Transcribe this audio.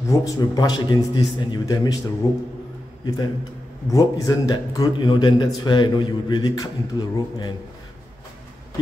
Ropes will brush against this and it will damage the rope. If that rope isn't that good, then that's where you would really cut into the rope and